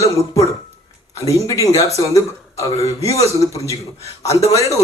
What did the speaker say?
முற்படும். அந்த இன்பிட்வீன் கேப்ஸை வந்து வியூவர்ஸ் வந்து புரிஞ்சுக்கணும். அந்த மாதிரியான.